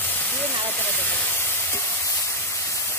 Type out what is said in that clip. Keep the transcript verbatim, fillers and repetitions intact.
দিয়ে নাড়াচাড়া দেবো।